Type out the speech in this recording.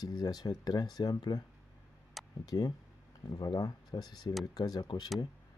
L'utilisation est très simple. Ok, voilà, ça c'est le case à cocher.